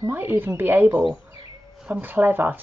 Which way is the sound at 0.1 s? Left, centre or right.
Right.